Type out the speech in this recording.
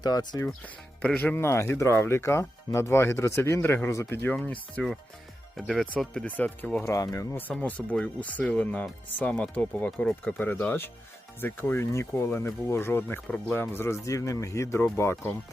Прижимна гідравліка на два гідроциліндри грузопідйомністю 950 кг. Ну, само собою, усилена сама топова коробка передач, з якою ніколи не було жодних проблем, з роздільним гідробаком.